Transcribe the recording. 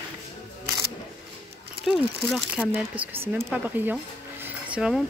Plutôt une couleur camel parce que c'est même pas brillant. C'est vraiment